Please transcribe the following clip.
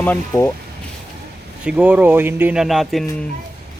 Naman po, siguro hindi na natin.